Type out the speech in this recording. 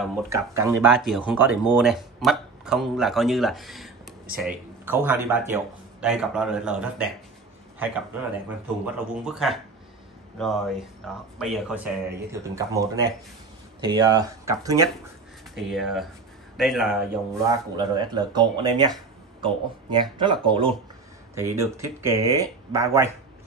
Một cặp căng thì 3 triệu không có để mua này, mất không là coi như là sẽ khấu hao đi 3 triệu. Đây cặp loa RSL rất đẹp, hai cặp rất là đẹp, thùng rất là vuông vức ha. Rồi đó, bây giờ Khôi sẽ giới thiệu từng cặp một nè. Thì cặp thứ nhất thì đây là dòng loa cũng là RSL cổ anh em nha, cổ nha, rất là cổ luôn. Thì được thiết kế ba quay.